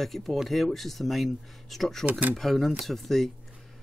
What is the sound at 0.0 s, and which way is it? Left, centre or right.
Speech, centre.